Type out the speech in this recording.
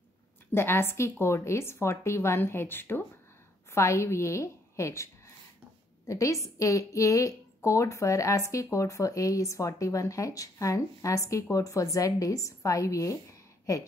The ASCII code is 41H to 5AH. That is, A code for ASCII code for A is 41H and ASCII code for Z is 5AH.